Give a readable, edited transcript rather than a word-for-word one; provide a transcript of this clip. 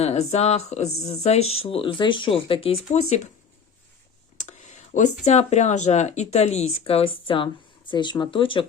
Зайшов такий спосіб. Ось ця пряжа італійська, ось цей шматочок.